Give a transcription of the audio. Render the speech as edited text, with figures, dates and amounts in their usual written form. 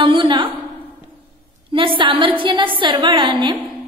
નમૂનાના સામર્થ્યના સરવાળાને.